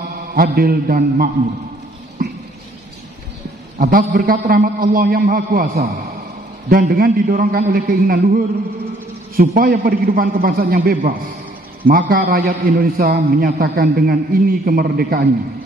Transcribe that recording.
adil dan makmur. Atas berkat rahmat Allah yang Maha Kuasa dan dengan didorongkan oleh keinginan luhur supaya perhidupan kebangsaan yang bebas, maka rakyat Indonesia menyatakan dengan ini kemerdekaannya.